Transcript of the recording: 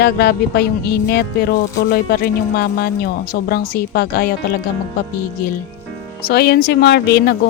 Grabe pa yung init pero tuloy pa rin yung mama nyo. Sobrang sipag, ayaw talaga magpapigil. So ayun si Marvin, nag